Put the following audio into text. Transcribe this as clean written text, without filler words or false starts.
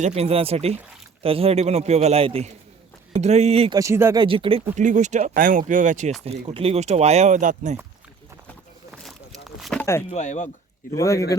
पिंजऱ्यांसाठी, त्याच्यासाठी पण उपयोगाला आहे ती. समुद्र ही एक अशी जागा आहे जिकडे कुठली गोष्ट कायम उपयोगाची असते, कुठली गोष्ट वाया जात नाही. पिल्लू आहे बघ. हिरवा खेकडा.